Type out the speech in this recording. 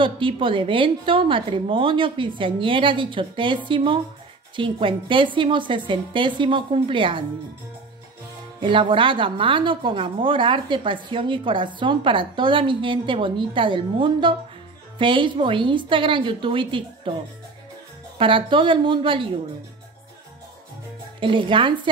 Tipo de evento, matrimonio, quinceañera, 18º, 50º, 60º cumpleaños. Elaborada a mano con amor, arte, pasión y corazón para toda mi gente bonita del mundo. Facebook, Instagram, YouTube y TikTok. Para todo el mundo Aliuro. Elegancia.